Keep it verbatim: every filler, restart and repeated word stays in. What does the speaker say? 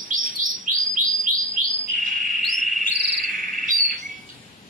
(no speech)